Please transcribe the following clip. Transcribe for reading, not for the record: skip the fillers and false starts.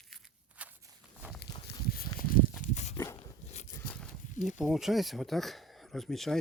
І виходить, отак розмічається.